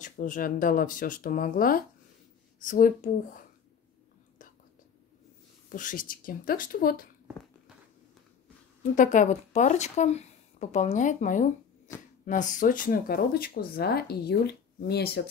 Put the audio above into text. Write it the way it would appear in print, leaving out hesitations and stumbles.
Уже отдала все, что могла. Свой пух. Так вот. Пушистики. Так что вот. Вот такая вот парочка пополняет мою носочную коробочку за июль месяц.